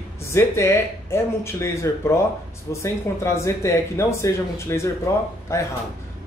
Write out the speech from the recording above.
ZTE é Multilaser Pro. Se você encontrar ZTE que não seja Multilaser Pro, tá errado.